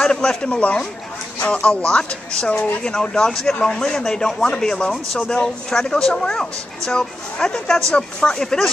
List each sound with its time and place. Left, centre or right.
0.0 s a man's voice: centre